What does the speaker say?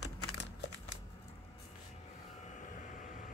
(no speech)